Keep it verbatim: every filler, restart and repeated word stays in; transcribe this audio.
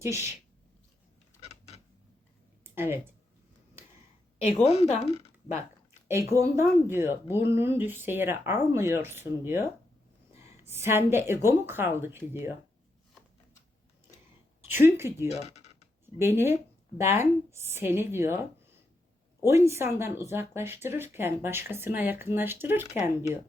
Müthiş. Evet. Egondan bak, egondan diyor burnun düşse yere almıyorsun diyor. Sende ego mu kaldı ki diyor. Çünkü diyor beni ben seni diyor o insandan uzaklaştırırken, başkasına yakınlaştırırken diyor.